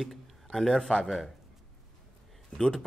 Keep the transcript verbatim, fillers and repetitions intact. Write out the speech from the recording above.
En leur faveur. D'autre